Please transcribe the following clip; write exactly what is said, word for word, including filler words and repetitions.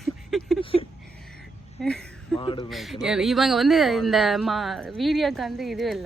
மாடு மேய்க்கணும். இவங்க வந்து இந்த மா வீடியோக்கு வந்து இது இல்லை.